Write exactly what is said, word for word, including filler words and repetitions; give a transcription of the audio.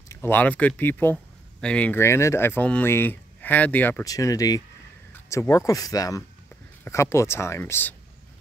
A lot of good people. I mean, granted, I've only had the opportunity to work with them a couple of times.